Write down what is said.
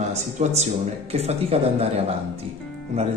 Situazione che fatica ad andare avanti, una.